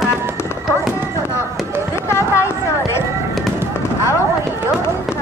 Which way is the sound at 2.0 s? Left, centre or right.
Left.